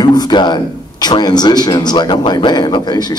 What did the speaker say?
You've got transitions. Like, I'm like, man, okay, she's